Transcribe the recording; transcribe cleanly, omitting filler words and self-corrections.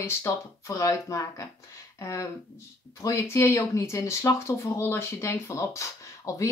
Stap vooruit maken. Projecteer je ook niet in de slachtofferrol als je denkt van oh, pff, alweer.